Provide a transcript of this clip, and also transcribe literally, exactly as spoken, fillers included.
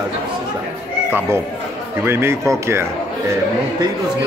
Caso precisar. Tá bom. E o e-mail qual que é? É Monteiros.